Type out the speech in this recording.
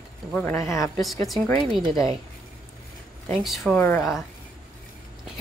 We're going to have biscuits and gravy today. Thanks for